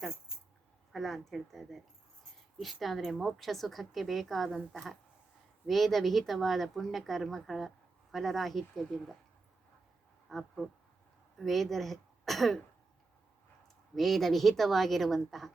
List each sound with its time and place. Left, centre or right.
0.9 s speech: centre
3.2 s speech: centre
10.2 s speech: centre
13.9 s speech: centre